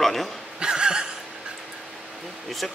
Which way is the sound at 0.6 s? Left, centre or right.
Centre.